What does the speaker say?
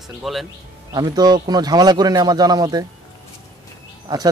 বলেন। আমি তো কোনো ঝামেলা করিনি আমার জানা মতে। আচ্ছা।